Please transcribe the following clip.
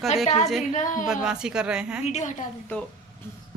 देख लीजिए बदमाशी कर रहे हैं। वीडियो हटा दे। तो।